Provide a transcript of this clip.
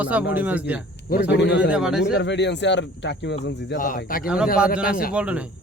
পচা বুড়ি মাছ দিয়া। মুরগার ফেডি আনছি আর টাকি মাছ আনছি, যেটা টাকি। আমরা পাঁচজন আছি পল্টনে।